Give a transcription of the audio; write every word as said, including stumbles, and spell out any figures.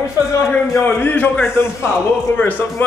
Vamos fazer uma reunião ali, João Caetano falou, conversou.